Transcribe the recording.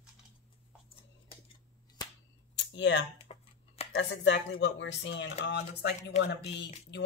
Yeah, that's exactly what we're seeing. Looks like you want to